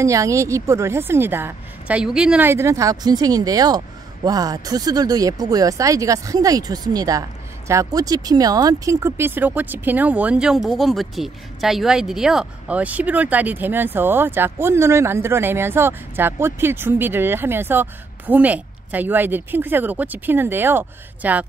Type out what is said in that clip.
양이 입고를 했습니다. 자, 여기 있는 아이들은 다 군생인데요. 와, 두수들도 예쁘고요. 사이즈가 상당히 좋습니다. 자, 꽃이 피면 핑크빛으로 꽃이 피는 원종 모건부티. 자, 이 아이들이요, 11월 달이 되면서 자, 꽃눈을 만들어내면서 자, 꽃 필 준비를 하면서 봄에 자, 이 아이들이 핑크색으로 꽃이 피는데요. 자,